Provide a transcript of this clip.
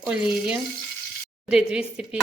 Олії. Сюди 250.